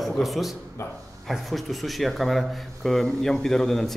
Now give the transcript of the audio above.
Fugă sus? Da. Hai, fugi tu sus și ia camera, că ia un pic de rău de înălțime.